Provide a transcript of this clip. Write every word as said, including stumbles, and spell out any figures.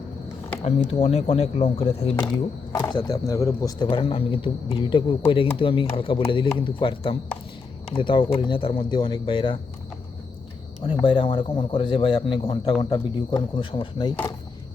আমি কিন্তু অনেক অনেক লং করে থাকি ভিডিও, যাতে আপনারা করে বুঝতে পারেন। আমি কিন্তু ভিডিওটা করে কিন্তু আমি হালকা বলে দিলে কিন্তু পারতাম, কিন্তু তাও করি না। তার মধ্যে অনেক ভাইরা অনেক ভাইরা আমার কমেন্ট করে যে ভাই আপনি ঘন্টা ঘন্টা ভিডিও করেন, কোনো সমস্যা নাই।